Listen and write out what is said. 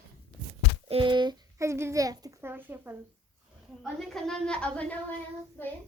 Hadi biz de yastık savaşı yapalım. Onun kanalına abone olmayı unutmayın.